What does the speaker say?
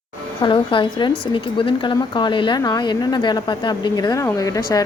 Hello hi friends, இன்றைக்கி புதன்கிழமை காலையில் நான் என்னென்ன வேலை பார்த்தேன் அப்படிங்கிறத நான் உங்ககிட்ட ஷேர்.